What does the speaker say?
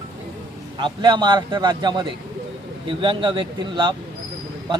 आपल्या महाराष्ट्र राज्यामध्ये दिव्यांग व्यक्तींना.